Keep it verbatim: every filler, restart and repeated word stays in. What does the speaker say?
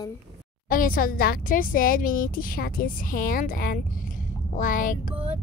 Okay, so the doctor said we need to shut his hand and like.